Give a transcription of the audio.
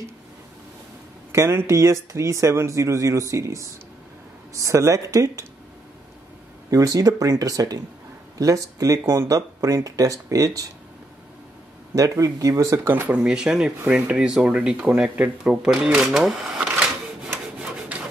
Canon TS3700 series. Select it. You will see the printer setting. Let's click on the print test page. That will give us a confirmation if printer is already connected properly or not.